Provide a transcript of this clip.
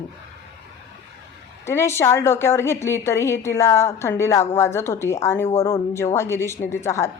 तिने शाल डोक्यावर घेतली तरीही तिला थंडी वाजत होती आणि वरून जेव्हा गिरीशने तिचा हात.